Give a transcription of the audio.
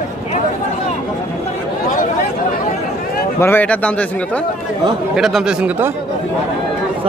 বড় ভাই, এটার দাম চাইছেন কত? এটার দাম চাইছেন কত?